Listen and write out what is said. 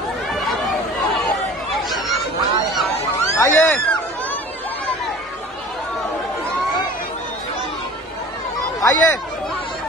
आइए आइए।